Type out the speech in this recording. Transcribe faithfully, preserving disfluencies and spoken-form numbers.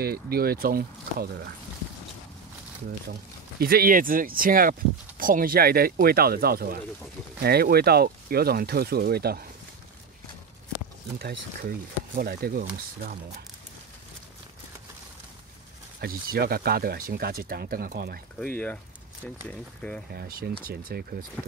六月中靠的啦，六月中，伊这叶子轻轻碰一下，伊的味道就走出来。哎，味道有一种很特殊的味道，应该是可以的。我内底阁用石蜡膜，还是只要共加倒来，先加一筒，等下看觅。可以啊，先剪一颗。哎，先剪这一颗。